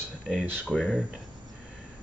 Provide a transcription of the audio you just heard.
A squared.